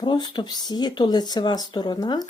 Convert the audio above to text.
Просто всі, то лицева сторона.